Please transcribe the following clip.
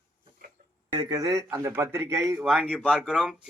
இருக்கிறது. அந்த பத்திரிகை வாங்கி பார்க்கிறோம்.